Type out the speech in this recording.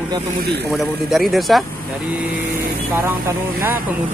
Pemuda-pemudi. Pemuda-pemudi dari desa? Dari Karang Taruna Pemuda.